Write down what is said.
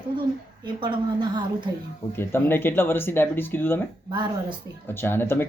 હતું ને એ પણ મને સારું થઈ ગયું. ઓકે, તમને કેટલા વર્ષથી ડાયાબિટીસ કીધું તમે? 12 વર્ષથી. અચ્છા, અને તમે?